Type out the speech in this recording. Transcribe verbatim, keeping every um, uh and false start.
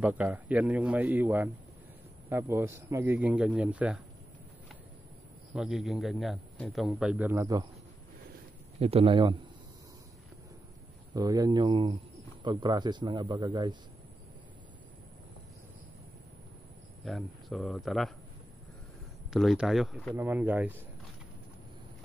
Abaka, yan yung may iwan. Tapos magiging ganyan siya. Magiging ganyan itong fiber na to. Ito na yon. So yan yung pag-process ng abaka guys. Yan. So tara, tuloy tayo. Ito naman guys.